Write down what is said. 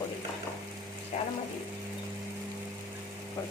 പൊടി ശകലം മതി.